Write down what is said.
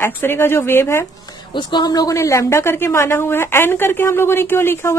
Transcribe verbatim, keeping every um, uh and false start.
X ray का जो wave है उसको हम लोगों ने लैम्डा करके माना हुआ है। एन करके हम लोगों ने क्यों लिखा हुआ है?